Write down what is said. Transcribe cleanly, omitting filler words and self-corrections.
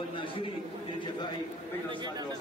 والناشر للجفاء بين أصحاب.